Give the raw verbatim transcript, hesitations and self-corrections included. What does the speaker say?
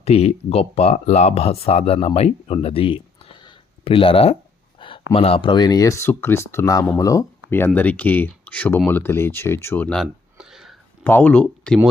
గొప్ప లాభ సాధనమై ఉన్నది. ప్రియులారా, మన ప్రభువైన యేసుక్రీస్తు నామములో మీ అందరికీ శుభములు తెలియచేయుచున్నాను. పౌలు తిమో.